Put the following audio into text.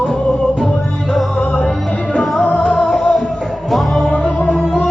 Boylarına.